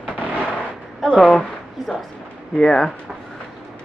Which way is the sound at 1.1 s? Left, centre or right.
Centre.